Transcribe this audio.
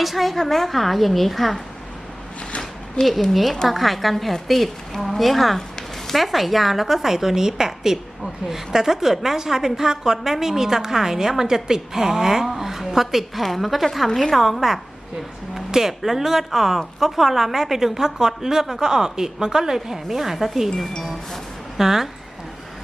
ไม่ใช่ค่ะแม่ค่ะอย่างนี้ค่ะ นี่อย่างนี้ตาข่ายกันแผลติด นี่ค่ะ แม่ใส่ยาแล้วก็ใส่ตัวนี้แปะติด โอเค แต่ถ้าเกิดแม่ใช้เป็นผ้าก๊อซแม่ไม่มีตาข่ายเนี้ยมันจะติดแผล อ๋อโอเค พอติดแผลมันก็จะทำให้น้องแบบ เจ็บใช่ไหม เจ็บและเลือดออก ก็พอเราแม่ไปดึงผ้าก๊อซเลือดมันก็ออกอีก มันก็เลยแผลไม่หายสักทีหนึ่ง อ๋อค่ะ นะ ค่ะ